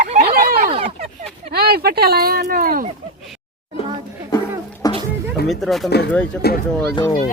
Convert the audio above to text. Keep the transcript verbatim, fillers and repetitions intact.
હાય પટેલ આયાનો. તો મિત્રો, તમે જોઈ શકો છો, જો.